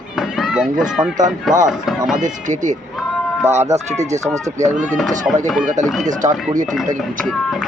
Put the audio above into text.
বঙ্গ সন্তান প্লাস আমাদের স্টেটের বা আদার স্টেটের যে সমস্ত প্লেয়ারগুলোকে নিচ্ছে, সবাইকে কলকাতা লিগ থেকে স্টার্ট করিয়ে টিমটাকে গুছিয়ে।